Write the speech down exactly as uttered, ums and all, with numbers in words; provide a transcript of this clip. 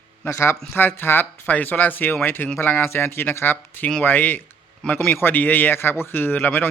นะครับ ถ้าชาร์จไฟโซลาร์เซลล์หมายถึงพลังงานแสงอาทิตย์นะครับ ทิ้งไว้มันก็มีข้อดีเยอะแยะครับ ก็คือเราไม่ต้อง